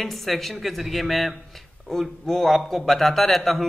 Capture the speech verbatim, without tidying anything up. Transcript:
Section के ज़रिए मैं वो आपको बताता रहता हूँ।